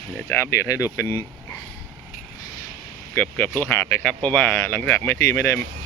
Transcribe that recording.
เดี๋ยวจะอัปเดตให้ดูเป็น เกือบเกือบทุกหาดเลยครับ เพราะว่าหลังจากไม่ได้